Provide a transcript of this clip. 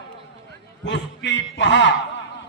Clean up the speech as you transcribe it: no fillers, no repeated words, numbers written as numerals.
कुस्ती पहा.